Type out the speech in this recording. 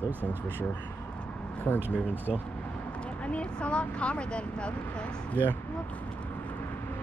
Those things for sure. Current's moving still. Yeah, I mean, it's a lot calmer than the other place. Yeah. Look.